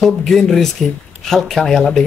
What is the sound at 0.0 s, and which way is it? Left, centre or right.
Speech, centre.